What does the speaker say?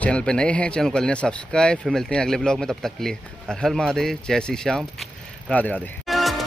Channel पे नए हैं चैनल को लेना सब्सक्राइब। फिर मिलते हैं अगले ब्लॉग में, तब तक के लिए हर हर महादेव, जय श्री श्याम, राधे राधे।